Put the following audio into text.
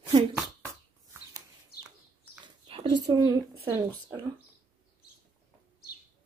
هاي رح ارسم فانوس أنا.